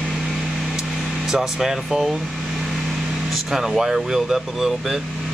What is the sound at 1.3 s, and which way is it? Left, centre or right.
Speech, centre.